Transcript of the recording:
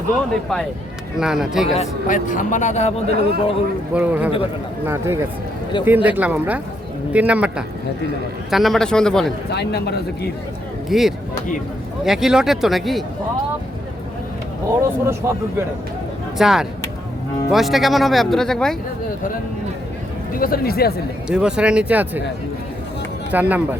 ওজন এই পায়ে। না না, ঠিক আছে। পায়ে থাম্বা না দেখা পর্যন্ত লোক বড় গরু কিনতে বড় বড় হবে পারবে না। না, ঠিক আছে। তিন দেখলাম আমরা, তিন নাম্বারটা। হ্যাঁ, তিন নাম্বার। চার নাম্বারটা সম্বন্ধে বলেন। চার নাম্বার আছে গির। গির। গির। একই লটের তো নাকি? সব বড় ছোট সব ঢুকবে এটা। চার। বয়সটা কেমন হবে আব্দুর রাজ্জাক ভাই? এটা ধরেন 2 বছরের নিচে আছে। 2 বছরের নিচে আছে। হ্যাঁ, 2 বছর। চার নাম্বার।